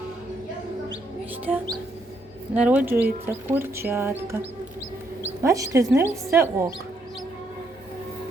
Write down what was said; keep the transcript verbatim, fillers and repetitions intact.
Ось так. Народжується курчатка. Бачите, з ним все ок.